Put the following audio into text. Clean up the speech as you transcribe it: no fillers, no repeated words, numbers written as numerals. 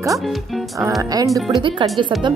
And ఇప్పుడు ఇది cut చేసేద్దాం.